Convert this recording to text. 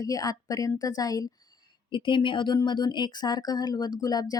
ही आतपर्यंत जाईल. इथे मी अधूनमधून एकसारखं हलवत गुलाबजाम.